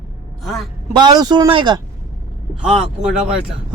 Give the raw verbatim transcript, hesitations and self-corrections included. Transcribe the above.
हा. बाळूसूळ नाही का? हा, कोंडाबाईचा.